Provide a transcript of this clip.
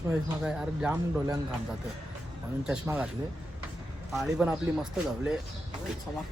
चष्मा काय यार, जाम डोळ्यान काम जातं, म्हणून चष्मा घातले. पाळी पण आपली मस्त धावले.